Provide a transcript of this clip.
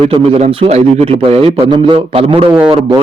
9 runs, 5 వికెట్లు పోయాయి. 13వ over.